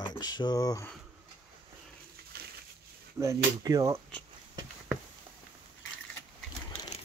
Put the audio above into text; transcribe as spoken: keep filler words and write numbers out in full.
Right, so then you've got.